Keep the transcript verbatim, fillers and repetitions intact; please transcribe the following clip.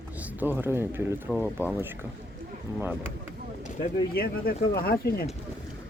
сто гривень півлітрова баночка меду. Тебе є велика вага чи ні?